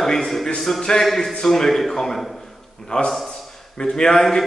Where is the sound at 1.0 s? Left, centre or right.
Centre.